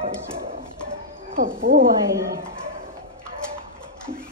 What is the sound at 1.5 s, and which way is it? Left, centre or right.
Speech, right.